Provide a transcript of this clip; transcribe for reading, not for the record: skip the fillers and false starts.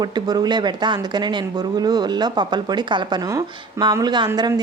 ఒట్టి బొరుగులే పెడతా. అందుకనే నేను బొరుగులలో పప్పుల పొడి కలపను. మామూలుగా అందరం.